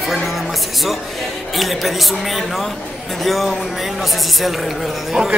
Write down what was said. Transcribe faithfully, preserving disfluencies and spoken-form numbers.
Fue nada más eso. Y le pedí su mail, ¿no? Me dio un mail, no sé si sea el verdadero.